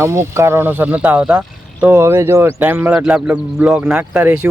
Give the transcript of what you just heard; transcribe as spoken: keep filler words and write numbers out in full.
અમુક કારણોસર નહોતા આવતા. તો હવે જો ટાઈમ મળે એટલે આપણે બ્લોગ નાખતા રહીશું.